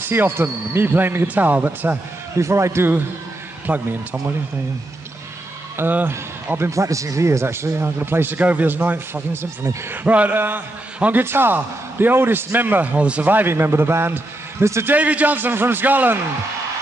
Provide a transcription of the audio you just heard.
See often me playing the guitar, but before I do, plug me in, Tom, will you? There you go. I've been practicing for years, actually. I'm going to play Segovia's Ninth fucking Symphony. Right, on guitar, the oldest member, or the surviving member of the band, Mr. Davy Johnson from Scotland.